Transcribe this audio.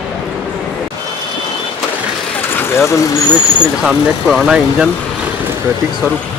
Dehradun railway station के सामने एक पुराना इंजन प्रतीक स्वरूप।